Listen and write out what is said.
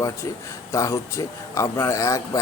আছে, তা হচ্ছে আপনার এক বা।